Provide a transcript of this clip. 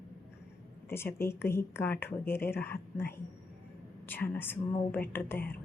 त्याच्यात एकही गाठ वगैरे राहत नाही. छान असं मऊ बॅटर तयार होतं.